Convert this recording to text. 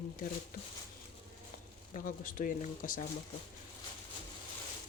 Winter to. Baka gusto yan ng kasama ko.